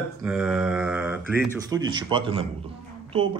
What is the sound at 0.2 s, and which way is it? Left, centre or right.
A woman's voice, centre.